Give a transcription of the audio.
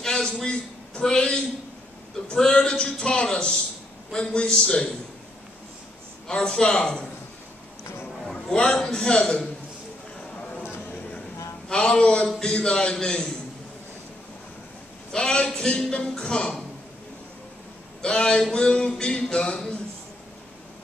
As we pray the prayer that you taught us when we say, Our Father, who art in heaven, hallowed be thy name. Thy kingdom come, thy will be done,